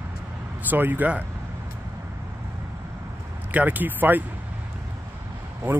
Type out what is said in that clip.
That's all you got. Got to keep fighting. Only